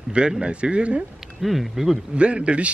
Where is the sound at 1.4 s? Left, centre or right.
Centre.